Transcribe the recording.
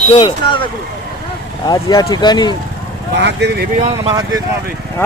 कळ आज या ठिकाणी. महाग.